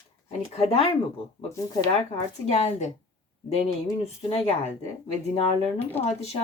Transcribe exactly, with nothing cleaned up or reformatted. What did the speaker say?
Hani kader mi bu? Bakın kader kartı geldi. Deneyimin üstüne geldi ve dinarlarının padişahı.